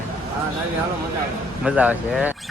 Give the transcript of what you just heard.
હા, હાલો, મજા આવે. મજા આવશે.